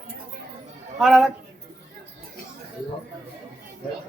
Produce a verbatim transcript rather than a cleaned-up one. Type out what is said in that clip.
ஆனால்.